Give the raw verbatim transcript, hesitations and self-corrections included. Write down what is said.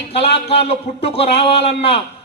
కళాకారులు పుట్టుకు రావాలన్నా.